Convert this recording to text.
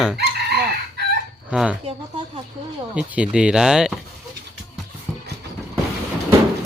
Ha. Ib chim dim lawm.